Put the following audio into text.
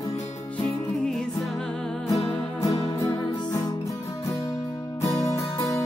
Jesus.